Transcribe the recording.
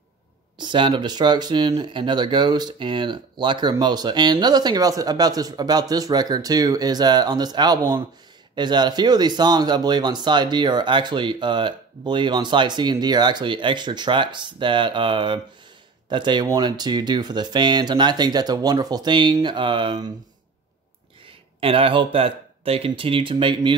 Sound of Destruction, Another Ghost, and Lacrimosa. And another thing about this record too is that on this album is that a few of these songs, I believe, on side D are actually, believe on side C and D are actually extra tracks that they wanted to do for the fans, and I think that's a wonderful thing. And I hope that they continue to make music.